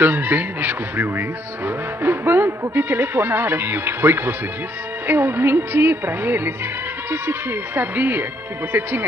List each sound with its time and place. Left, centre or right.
0.0 s music: right
2.7 s speech: right
5.0 s music: right